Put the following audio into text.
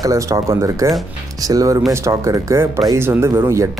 Colour stock வந்திருக்கு. சில்வருமே stock இருக்குது. Price வந்து வெறும் 8.